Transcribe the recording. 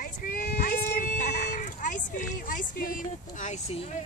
Ice cream! Ice cream! Ice cream! Ice cream! I see.